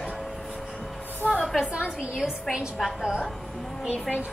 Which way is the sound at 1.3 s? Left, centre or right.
Centre.